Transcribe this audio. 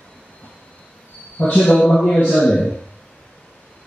പക്ഷെ ദൗർഭാഗ്യവശാലേ.